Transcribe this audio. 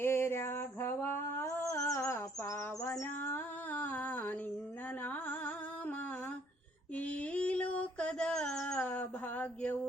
ರಾಘವ ಪಾವನ ನಿನ್ನ ನಾಮ ಈ ಲೋಕದ ಭಾಗ್ಯವು.